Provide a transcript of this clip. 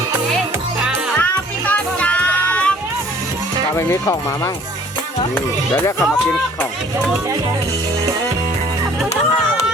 ถ้าไม่มีของมามั่ง เดี๋ยวเรียกเขามากินของ